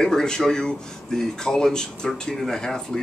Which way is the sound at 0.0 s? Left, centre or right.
Centre.